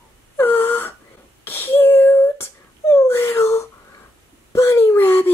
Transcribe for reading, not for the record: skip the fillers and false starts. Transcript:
Oh, cute little bunny rabbit.